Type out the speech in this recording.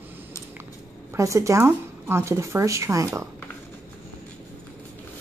Press it down onto the first triangle.